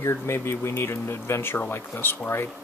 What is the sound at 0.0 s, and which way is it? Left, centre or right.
Speech, left.